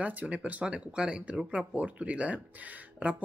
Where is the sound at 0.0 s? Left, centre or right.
Right.